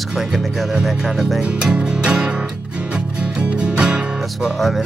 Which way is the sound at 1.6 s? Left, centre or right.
Centre.